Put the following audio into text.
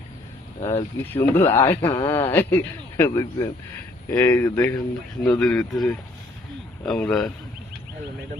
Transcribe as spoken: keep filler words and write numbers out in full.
আর কি সুন্দর আয় আয় দেখছেন, এই যে দেখেন নদীর ভিতরে আমরা।